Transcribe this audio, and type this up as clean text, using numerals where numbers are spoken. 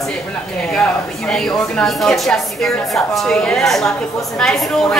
It, we're not going to go. But you reorganised the whole You kept our trip, you got another spirits up too, you know, like it wasn't Made it all.